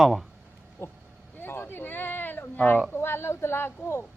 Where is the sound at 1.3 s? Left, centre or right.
Left.